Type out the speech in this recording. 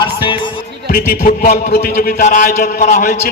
Versus প্রীতি football প্রতিযোগিতার আয়োজন করা হয়েছিল।